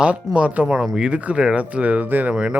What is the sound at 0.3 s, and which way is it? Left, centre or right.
Speech, centre.